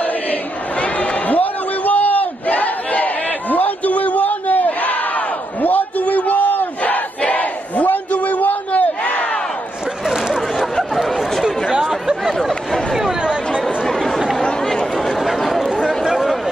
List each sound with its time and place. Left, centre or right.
0.0 s a sound: left
7.2 s battle cry: left
9.0 s crowd: left
10.3 s chatter: centre
11.8 s chatter: centre
13.9 s chatter: centre
14.4 s chatter: left
15.0 s chatter: centre